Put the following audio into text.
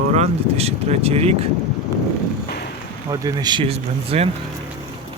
Туран, 2003 рік, 1,6 бензин.